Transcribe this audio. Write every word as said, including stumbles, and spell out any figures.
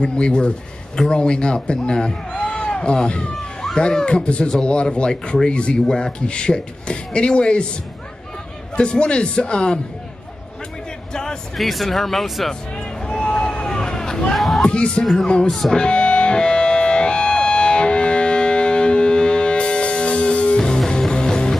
When we were growing up, and uh, uh, that encompasses a lot of like crazy, wacky shit. Anyways, this one is... Um, when we did Dust. Peace in Hermosa. Peace in Hermosa.